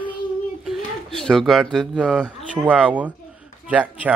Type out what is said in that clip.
Still got the Chihuahua, Jack Chow.